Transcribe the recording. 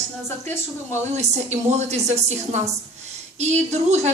За те, що ви молилися і молитесь за всіх нас. І друге.